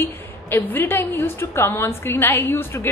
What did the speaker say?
Every time he used to come on screen, I used to get